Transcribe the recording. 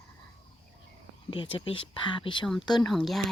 เดี๋ยวจะไปพาไปชมต้นของยาย